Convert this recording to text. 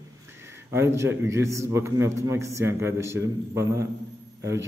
Ayrıca ücretsiz bakım yaptırmak isteyen kardeşlerim bana